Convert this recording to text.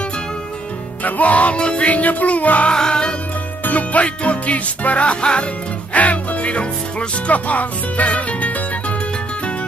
A bola vinha pelo ar, no peito a quis parar, ela virou-se pelas costas.